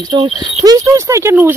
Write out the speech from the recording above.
Please don't stick your nose.